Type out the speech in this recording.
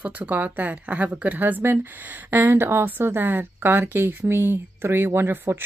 To God that I have a good husband, and also that God gave me three wonderful